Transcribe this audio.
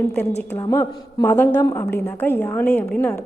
தெரிஞ்சுக்கலாமா? மதங்கம் அப்படின்னாக்கா யானை அப்படின்னு அர்த்தம்.